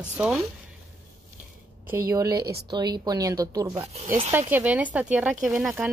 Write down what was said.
Son que yo le estoy poniendo turba. Esta que ven, esta tierra que ven acá.